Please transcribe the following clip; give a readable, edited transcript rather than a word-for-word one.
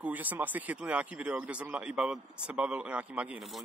Že jsem asi chytl nějaký video, kde zrovna i se bavil o nějaký magii nebo.